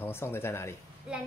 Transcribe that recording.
送的在哪里？